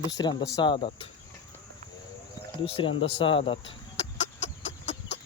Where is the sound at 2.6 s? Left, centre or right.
Left.